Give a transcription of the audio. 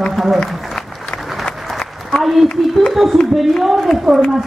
Trabajadoras. Al Instituto Superior de Formación.